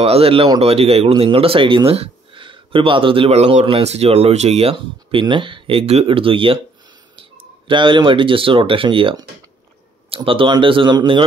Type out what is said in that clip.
അതെല്ലാം ഓട്ടോമാറ്റിക് ആയിക്കോളും. നിങ്ങളുടെ സൈഡിൽ നിന്ന് ഒരു പാത്രത്തിൽ വെള്ളം കോരണനുസരിച്ച് വെള്ളം ഒഴിച്ച് വയ്ക്കുക. പിന്നെ എഗ്ഗ് എടുത്ത് വയ്ക്കുക. രാവിലെയും വൈകിട്ട് ജസ്റ്റ് റൊട്ടേഷൻ ചെയ്യുക. 10-12 ദിവസം നിങ്ങൾ.